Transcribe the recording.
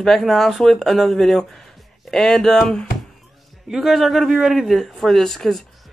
Back in the house with another video, and you guys aren't going to be ready for this because